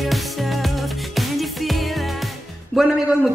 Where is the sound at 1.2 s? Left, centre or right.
Centre.